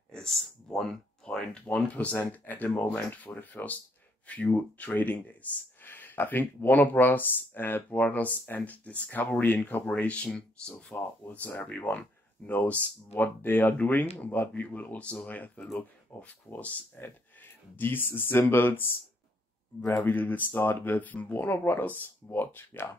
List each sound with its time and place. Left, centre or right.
0.1 s a sound: centre
1.7 s speech: left
10.9 s speech: left